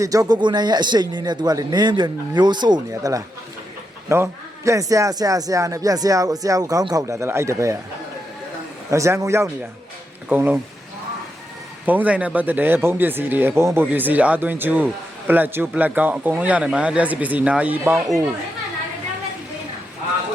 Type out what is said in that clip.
ကျော်ကိုကိုနိုင်ရဲ့အရှိန်နေနဲ့ သူကလေနင်းပြမျိုးစိုးနေရတလားနော်။ပြန်ဆရာဆရာဆရာနဲ့ပြန်ဆရာဆရာကိုခေါင်းခောက်တာတလား။အဲ့တပည့်ကနော်ရန်ကုန်ရောက်နေတာအကုန်လုံးဖုန်းဆိုင်နဲ့ပတ်သက်တဲ့ဖုန်းပစ္စည်းတွေဖုန်းပိုပစ္စည်းတွေအာသွင်းကျူးပလက်ကျူးပလက်ကောင်းအကုန်လုံးရနိုင်မှာလျှပ်စစ်ပစ္စည်းနာရီပေါင်းအိုး။